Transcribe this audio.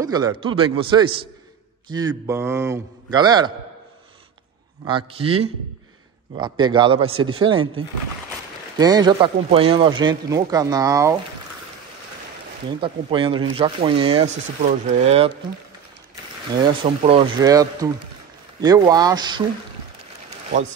Galera, tudo bem com vocês? Que bom! Galera, aqui a pegada vai ser diferente, hein? Quem já está acompanhando a gente no canal, quem está acompanhando a gente já conhece esse projeto. Esse é um projeto, eu acho, pode